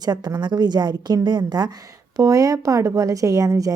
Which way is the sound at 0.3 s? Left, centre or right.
Right.